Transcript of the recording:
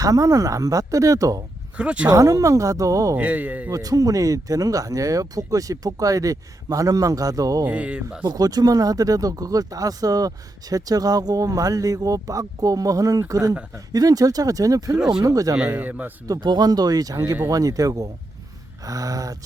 4만 원 안 받더라도 그렇죠. 10,000원만 가도 뭐 충분히 되는 거 아니에요? 풋것이 풋과일이 10,000원만 가도 예, 맞습니다. 뭐 고추만 하더라도 그걸 따서 세척하고 말리고 빻고 뭐 하는 그런 이런 절차가 전혀 필요 그렇죠. 없는 거잖아요. 예, 맞습니다. 또 보관도 이 장기 보관이 되고. 아.